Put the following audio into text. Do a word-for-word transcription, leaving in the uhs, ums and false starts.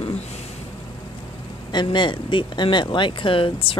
Emit the emit light codes.